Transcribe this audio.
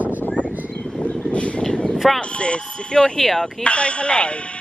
Francis, if you're here, can you say hello?